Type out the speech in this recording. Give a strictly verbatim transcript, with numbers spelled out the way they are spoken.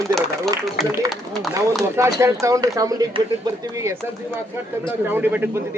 ಬಂದಿರೋದು. ಅರವತ್ತು ವರ್ಷದಲ್ಲಿ ನಾವೊಂದು ಹೊಸ ಶರ್ಟ್ ತಗೊಂಡ್ರೆ ಚಾಮುಂಡಿ ಬೆಟ್ಟಕ್ಕೆ ಬರ್ತೀವಿ. S L C marks card ತಂದು ನಾವು ಚಾಮುಂಡಿ ಬೆಟ್ಟಕ್ಕೆ ಬಂದಿದ್ದೀವಿ.